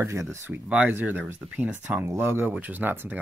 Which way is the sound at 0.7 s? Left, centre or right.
Centre.